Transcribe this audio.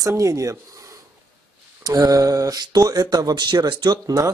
Сомнение, что это вообще растет на